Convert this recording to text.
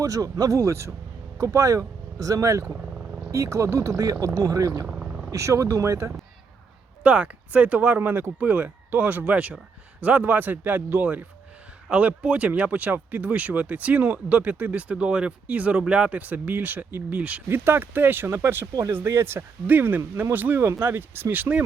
Виходжу на вулицю, копаю земельку і кладу туди 1 гривню. І що ви думаєте? Так, цей товар у мене купили того ж вечора за 25 доларів. Але потім я почав підвищувати ціну до 50 доларів і заробляти все більше і більше. Відтак, те, що на перший погляд здається дивним, неможливим, навіть смішним,